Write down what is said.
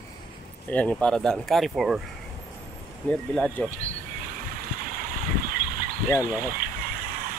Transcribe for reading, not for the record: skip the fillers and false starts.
Ayan yung paradahan. Carrefour. Near Villaggio. Ayan mga.